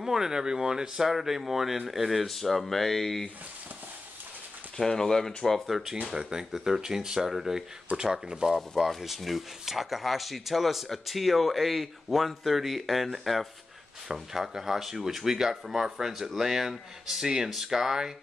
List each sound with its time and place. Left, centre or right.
0.0 s speech: centre
1.1 s speech: centre
4.7 s speech: centre
5.7 s speech: centre
8.5 s speech: centre